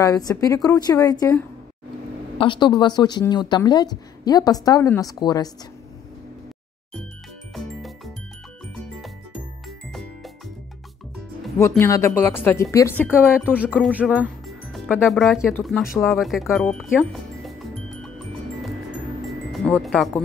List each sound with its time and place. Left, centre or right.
0.0 s speech: centre
7.5 s music: centre
9.7 s music: centre
11.5 s speech: centre
19.2 s music: centre